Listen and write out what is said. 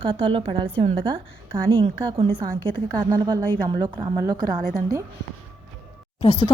ఖాతాల్లో పడాల్సి ఉండగా, కానీ ఇంకా కొన్ని సాంకేతిక కారణాల వల్ల ఇవి అమల్లోకి రాలేదండి. ప్రస్తుతం.